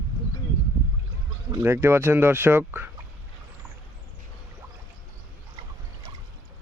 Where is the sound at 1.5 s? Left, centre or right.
Centre.